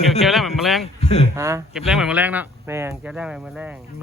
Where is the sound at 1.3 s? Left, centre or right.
Centre.